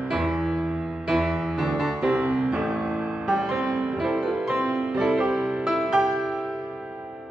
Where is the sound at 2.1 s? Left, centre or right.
Right.